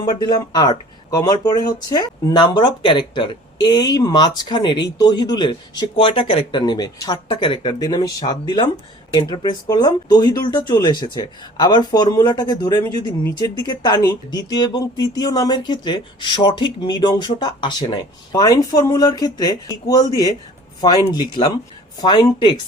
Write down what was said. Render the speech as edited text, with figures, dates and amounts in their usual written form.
Number দিলাম 8, কমার পরে হচ্ছে number of character, এই মাঝখানের এই তহিদুলের সে কয়টা ক্যারেক্টার নেবে, 7টা ক্যারেক্টার। দেন আমি 7 দিলাম, এন্টার প্রেস করলাম, তহিদুলটা চলে এসেছে। আবার ফর্মুলাটাকে ধরে আমি যদি নিচের দিকে টানি, দ্বিতীয় এবং তৃতীয় নামের ক্ষেত্রে সঠিক মিড অংশটা আসে নাই। ফাইন্ড ফর্মুলার ক্ষেত্রে ইকুয়াল দিয়ে ফাইন্ড লিখলাম, ফাইন্ড টেক্সট।